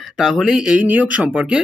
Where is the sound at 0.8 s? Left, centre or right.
Centre.